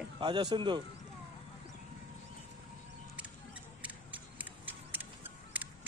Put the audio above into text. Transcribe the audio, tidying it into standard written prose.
ଆଜ ଆସନ୍ତୁ।